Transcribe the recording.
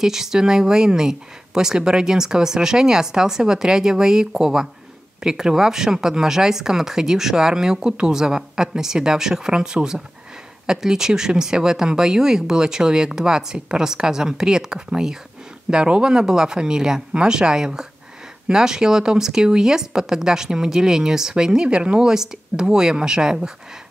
Отечественной войны. После Бородинского сражения остался в отряде Воейкова, прикрывавшем под Можайском отходившую армию Кутузова от наседавших французов. Отличившимся в этом бою, их было человек 20, по рассказам предков моих. Дарована была фамилия Можаевых. В наш Елатомский уезд по тогдашнему делению с войны вернулось двое Можаевых.